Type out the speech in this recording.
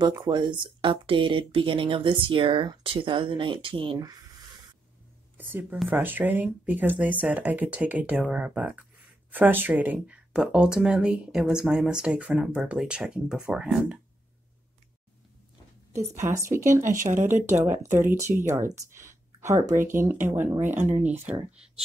Book was updated beginning of this year, 2019. Super frustrating because they said I could take a doe or a buck. Frustrating, but ultimately it was my mistake for not verbally checking beforehand. This past weekend, I shadowed a doe at 32 yards. Heartbreaking, it went right underneath her.